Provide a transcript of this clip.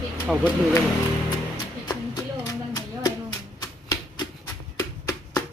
เข้าเบิดมือเลยบ่ พริก 1 กิโลมันทยอยลง